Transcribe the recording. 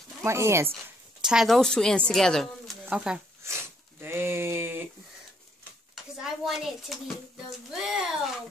What ends? Tie those two ends together. Okay. Dang. Because I want it to be the real.